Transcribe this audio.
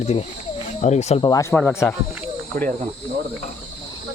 ಇರ್ತೀನಿ. ಅವ್ರಿಗೆ ಸ್ವಲ್ಪ ವಾಶ್ ಮಾಡ್ಬೇಕು ಸರ್. ಕೊಡಿ ಯಾರ್ಕನ.